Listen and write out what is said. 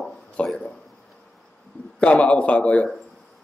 Khaira. Kama auha kaya.